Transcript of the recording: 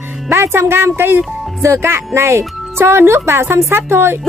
300 g cây dừa cạn này cho nước vào xăm sắp thôi.